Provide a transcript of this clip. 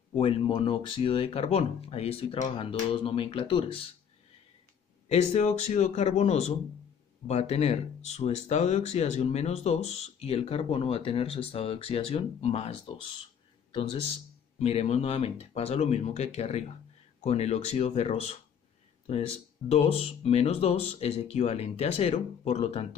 O el monóxido de carbono. Ahí estoy trabajando dos nomenclaturas. Este óxido carbonoso va a tener su estado de oxidación menos 2 y el carbono va a tener su estado de oxidación más 2. Entonces, miremos nuevamente, pasa lo mismo que aquí arriba con el óxido ferroso. Entonces, 2 menos 2 es equivalente a 0, por lo tanto